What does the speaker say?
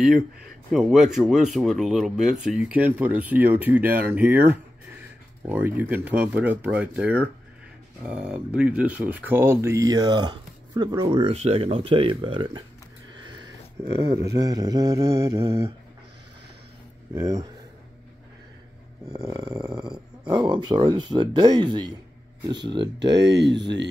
You know, wet your whistle with it a little bit, so you can put a CO2 down in here, or you can pump it up right there. I believe this was called the, flip it over here a second, I'll tell you about it. Yeah. Oh, I'm sorry, this is a Daisy. This is a Daisy.